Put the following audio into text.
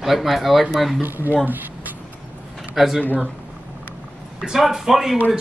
I like mine lukewarm, as it were. It's not funny when it's